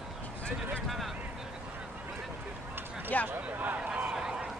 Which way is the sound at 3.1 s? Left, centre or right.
Left.